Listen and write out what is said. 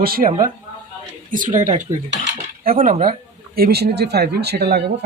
বসিয়ে আমরা স্ক্রুটাকে টাইট করে দিই। এখন আমরা এই মেশিনের যে ফাইভিং সেটা লাগাবো।